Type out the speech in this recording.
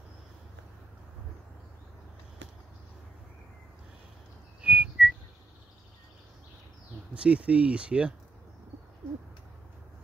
You can see these here.